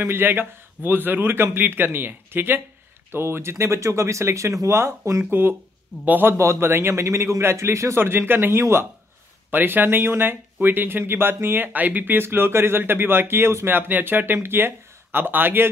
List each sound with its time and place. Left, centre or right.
0.0 s speech: right
5.3 s speech: right
6.3 s speech: right
8.0 s speech: right
9.5 s speech: right